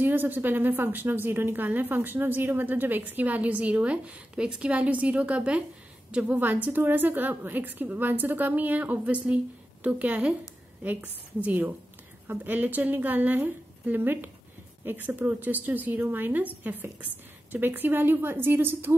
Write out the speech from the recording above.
0 सबसे पहले हमें function of zero निकालना है। Function of zero मतलब जब x की वैल्यू 0 है, तो x की वैल्यू 0 कब है? जब वो 1 से थोड़ा सा, x की 1 से तो कम ही है ऑब्वियसली, तो क्या है x 0। अब LHL निकालना है, limit x approaches to 0 minus f x। जब x की वैल्यू 0 से